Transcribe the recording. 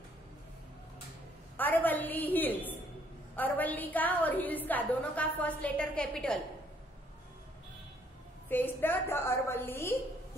Aravalli Hills. Aravalli का और hills का दोनों का first letter capital. Faced the Aravalli.